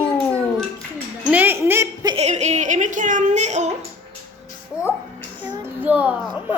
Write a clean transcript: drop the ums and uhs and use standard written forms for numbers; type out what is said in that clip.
Ne Emir Kerem, ne o? O? Ya ama.